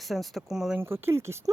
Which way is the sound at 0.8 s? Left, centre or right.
Right.